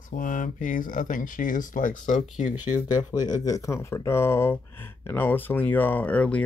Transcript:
One piece. I think she is like so cute. She is definitely a good comfort doll. And I was telling you all earlier.